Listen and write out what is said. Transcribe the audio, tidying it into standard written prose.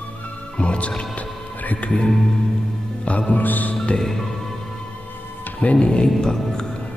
Mozart, Requiem, Agnus Dei. Meni je ipak.